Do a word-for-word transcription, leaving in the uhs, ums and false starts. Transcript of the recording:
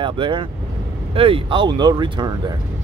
Up there. Hey, I will not return there.